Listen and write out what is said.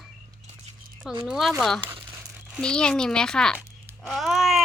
ผงนัวบ่ นี่อิหยังนี่แม่ค่ะ โอ้ย